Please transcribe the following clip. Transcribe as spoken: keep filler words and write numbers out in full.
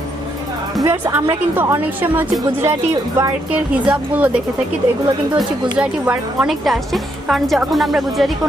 viewers, আমরা কিন্তু অনেক সময় হচ্ছে গুজরাটি ওয়ার্কের হিজাবগুলো দেখে থাকি, তো এগুলো কিন্তু হচ্ছে গুজরাটি ওয়ার্ক অনেকটা আসে, কারণ যখন আমরা গুজরাটি কোনো